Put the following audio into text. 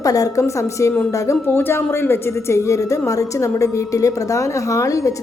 പലർക്കും സംശയമുണ്ടാകും, പൂജാമുറിയിൽ വെച്ച് ഇത് ചെയ്യരുത്, മറിച്ച് നമ്മുടെ വീട്ടിലെ പ്രധാന ഹാളിൽ വെച്ച്.